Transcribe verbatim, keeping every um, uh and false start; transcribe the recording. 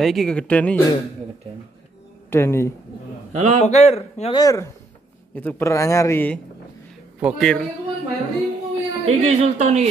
Iki kegedean iki ya. Kegedean. Gedean iki. Halo. Bokir, nyokir. Youtuber anyar iki. Bokir. Iki Sultan iki.